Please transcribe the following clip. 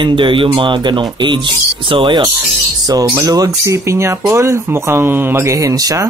Yung mga ganong age. So, ayun. So, maluwag si Pineapple. Mukhang mag-hen siya.